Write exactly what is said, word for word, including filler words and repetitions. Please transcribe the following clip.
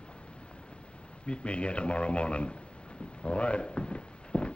Meet me here tomorrow morning. All right.